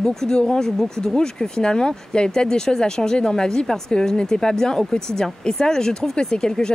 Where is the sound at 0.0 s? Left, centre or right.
Centre.